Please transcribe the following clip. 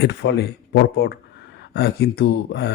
এর ফলে পরপর কিন্তু।